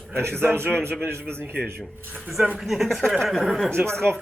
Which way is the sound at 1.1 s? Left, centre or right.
Right.